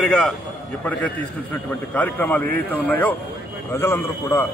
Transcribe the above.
ఇప్పటికే తీసుకుంటున్నటువంటి కార్యక్రమాలు ఏవైతే ఉన్నాయో ప్రజలందరూ కూడా.